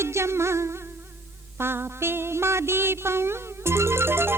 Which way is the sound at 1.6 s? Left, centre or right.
Right.